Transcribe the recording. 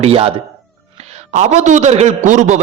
முடியாது. அவதூதர்கள் கூறுபவர்.